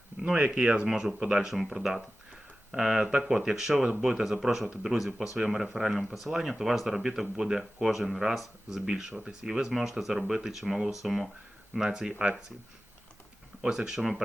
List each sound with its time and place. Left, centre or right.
0.3 s speech: right
0.9 s speech: centre
13.6 s speech: centre